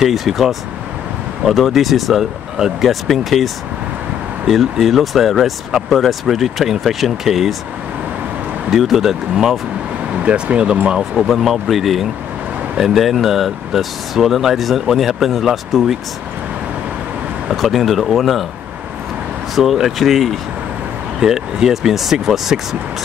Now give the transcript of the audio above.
Case, because although this is a gasping case, it looks like a upper respiratory tract infection case due to the mouth gasping of the mouth, open mouth breathing, and then the swollen eye. This only happened in the last 2 weeks, according to the owner. So actually, he has been sick for six